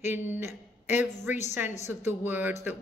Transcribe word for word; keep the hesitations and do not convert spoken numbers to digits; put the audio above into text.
in every sense of the word that.